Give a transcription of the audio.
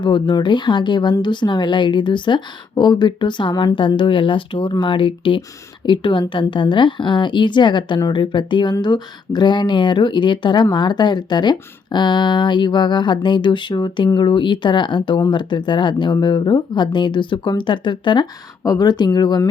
ನೋಡ್ರಿ. ಹಾಗೆ ಒಂದು ದಿವ್ಸ ನಾವೆಲ್ಲ ಇಡೀ ದಿವಸ ಹೋಗ್ಬಿಟ್ಟು ಸಾಮಾನು ತಂದು ಎಲ್ಲ ಸ್ಟೋರ್ ಮಾಡಿಟ್ಟು ಇಟ್ಟು ಅಂತಂತಂದ್ರೆ ಈಸಿ ಆಗತ್ತೆ ನೋಡ್ರಿ. ಪ್ರತಿಯೊಂದು ಗೃಹಿಣಿಯರು ಇದೇ ಥರ ಮಾಡ್ತಾ ಇರ್ತಾರೆ. ಇವಾಗ 15 ದಿವ್ಸ, ತಿಂಗಳು ಈ ಥರ ತೊಗೊಂಬರ್ತಿರ್ತಾರೆ. ಒಬ್ಬೊಬ್ಬರು 15 ದಿವ್ಸಕ್ಕೊಮ್ಮೆ ತರ್ತಿರ್ತಾರೆ, ಒಬ್ಬರು ತಿಂಗಳಿಗೊಮ್ಮೆ.